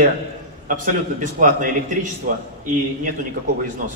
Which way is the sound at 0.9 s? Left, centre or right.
Right.